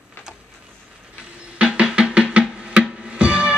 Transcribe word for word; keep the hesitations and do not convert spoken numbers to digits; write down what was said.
(no speech)